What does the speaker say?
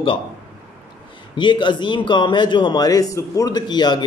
होगा। ये एक अजीम काम है जो हमारे सुपुर्द किया गया।